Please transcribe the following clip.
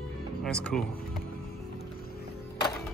That's cool.